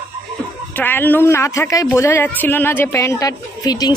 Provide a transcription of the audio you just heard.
Trial room না থাকায় বোঝা যাচ্ছিল না যে প্যান্টটার ফিটিংস।